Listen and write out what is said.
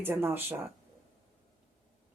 Наша.